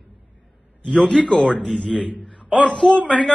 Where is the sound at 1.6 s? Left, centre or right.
Centre.